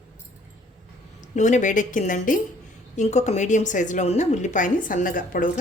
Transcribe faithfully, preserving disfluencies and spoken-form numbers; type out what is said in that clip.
నూనె వేడెక్కిందండి. ఇంకొక మీడియం సైజులో ఉన్న ఉల్లిపాయని సన్నగా పొడవుగా.